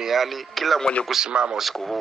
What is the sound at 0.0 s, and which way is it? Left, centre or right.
Speech, centre.